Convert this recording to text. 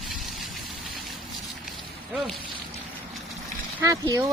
ทาผิว